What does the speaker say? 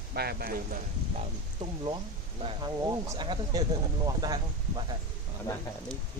បាទបាទ នេះដើមទុំលាស់ បាទ ខាងងាប់ ស្អាត ទុំលាស់ បាទបាទ អានេះ។